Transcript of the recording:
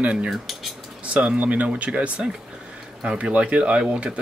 And your son, let me know what you guys think. I hope you like it. I will get